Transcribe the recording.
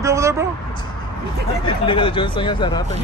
Over there, bro? Le digo, yo soy hace rato.